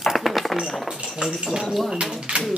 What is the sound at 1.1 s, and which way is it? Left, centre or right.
Speech, centre.